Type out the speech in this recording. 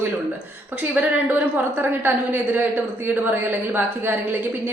ഷോയിലുണ്ട്. പക്ഷെ ഇവരെ രണ്ടുപേരും പുറത്തിറങ്ങിയിട്ട് അനുവിനെതിരായിട്ട് വൃത്തികേട് പറയുക അല്ലെങ്കിൽ ബാക്കി കാര്യങ്ങളിലേക്ക് പിന്നെ.